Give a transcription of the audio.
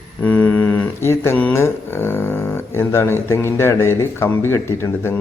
ഈ തെങ്ങ് എന്താണ്, തെങ്ങിന്റെ ഇടയിൽ കമ്പി കെട്ടിയിട്ടുണ്ട്.